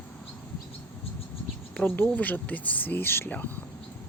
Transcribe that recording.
Продовжити свій шлях.